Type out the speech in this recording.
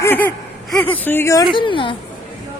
Suyu gördün mü?